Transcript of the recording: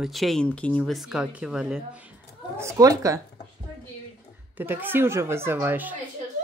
Чаинки не выскакивали. Сколько? 109. Ты такси уже вызываешь?